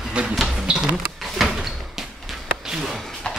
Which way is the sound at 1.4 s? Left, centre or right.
Centre.